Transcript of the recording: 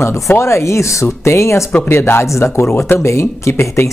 Fora isso, tem as propriedades da coroa também, que pertencem